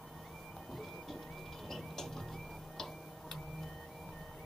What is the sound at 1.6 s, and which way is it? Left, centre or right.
Music, centre.